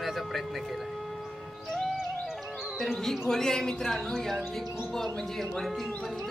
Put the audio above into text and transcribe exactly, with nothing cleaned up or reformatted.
प्रयत्न केला आहे. तर ही खोली आहे मित्रांनो, या हे खूप म्हणजे वरती पण.